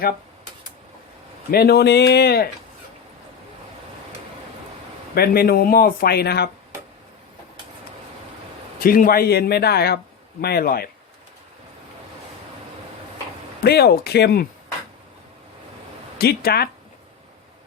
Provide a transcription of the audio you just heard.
ครับ เมนูนี้ เป็นเมนูหม้อไฟนะครับ ทิ้งไว้เย็นไม่ได้ครับ ไม่อร่อย เปรี้ยวเค็ม จี๊ดจ๊าด